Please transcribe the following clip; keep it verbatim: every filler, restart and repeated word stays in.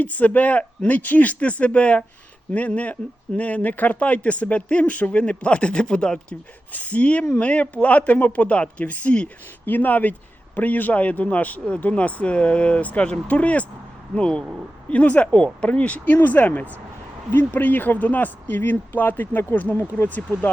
Себе, не тіште себе, не, не, не, не картайте себе тим, що ви не платите податків. Всі ми платимо податки, всі. І навіть приїжджає до нас, до нас, е, скажімо, турист, ну, інозе... О, правильніше, іноземець. Він приїхав до нас і він платить на кожному кроці податки.